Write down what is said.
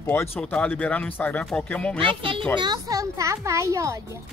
Pode soltar, liberar no Instagram a qualquer momento. Mas se ele não soltar, vai, olha.